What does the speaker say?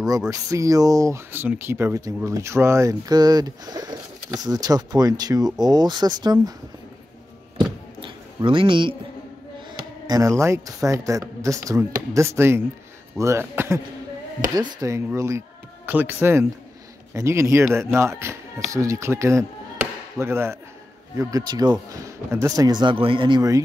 Rubber seal. It's going to keep everything really dry and good. This is a Tuffpoint 2.0 system. Really neat. And I like the fact that this thing really clicks in, and you can hear that knock as soon as you click it in. Look at that. You're good to go. And this thing is not going anywhere.